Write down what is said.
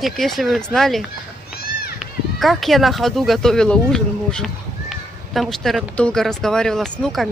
Если вы знали, как я на ходу готовила ужин мужу. Потому что я долго разговаривала с внуками.